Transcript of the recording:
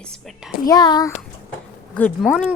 Yeah, good morning.